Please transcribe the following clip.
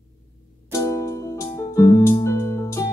(no speech)